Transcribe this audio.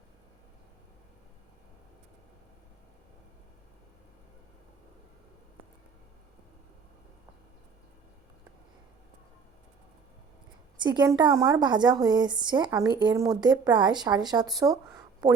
চিকেনটা আমার ভাজা হয়ে এসছে। আমি এর মধ্যে প্রায় 750।